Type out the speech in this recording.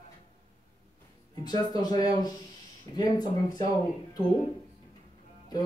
I przez to, że ja już wiem, co bym chciał tu, to